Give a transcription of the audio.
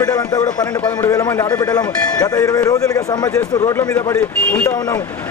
బిడ్డలంతా కూడా 12-13 వేల మంది ఆడబిడ్డలం గత 20 రోజులుగా సమ్మె చేస్తూ రోడ్ల మీద పడి ఉంటా ఉన్నాం.